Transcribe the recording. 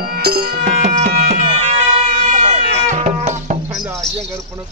அந்த ஐயன் கருப்பனுக்கு.